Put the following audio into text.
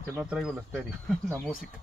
Que no traigo la estéreo, la música.